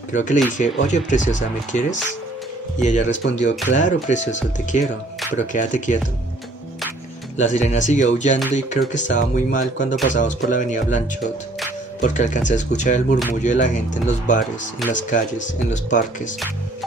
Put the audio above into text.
Creo que le dije, oye preciosa, ¿me quieres? Y ella respondió, claro precioso, te quiero, pero quédate quieto. La sirena siguió aullando y creo que estaba muy mal cuando pasamos por la avenida Blanchot, porque alcancé a escuchar el murmullo de la gente en los bares, en las calles, en los parques.